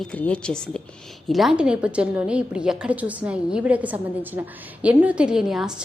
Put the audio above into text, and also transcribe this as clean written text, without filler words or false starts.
Create చేసింది. ఇలాంటి నేపథ్యంలోనే ఇప్పుడు ఎక్కడ చూసినా ఈవిడకి సంబంధించిన ఎన్నో తెలియని.